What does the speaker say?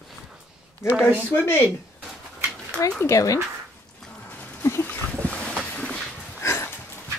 I'm going to go swimming. Where are you going?